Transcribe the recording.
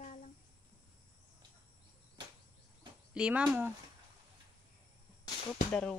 Lima mo. Oop, daro.